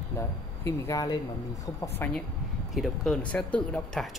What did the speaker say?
Đấy, khi mình ga lên mà mình không bóp phanh ấy thì động cơ nó sẽ tự động thả.